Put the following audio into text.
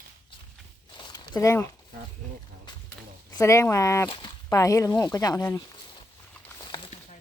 แสดง ครับ แสดงว่าป่าเฮ็ดละโงกก็เจ้าแถวนี้